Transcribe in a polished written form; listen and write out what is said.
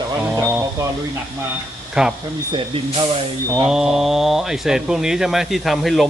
แต่ว่าเนื่องจากบกลุยหนักมา ครับ ก็มีเศษดินเข้าไปอยู่ อ๋อ ตามขอบ ไอเศษพวกนี้ใช่ไหมที่ทำให้ลม